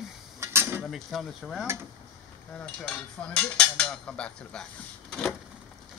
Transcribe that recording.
Let me turn this around, and I'll show you the front of it, and then I'll come back to the back.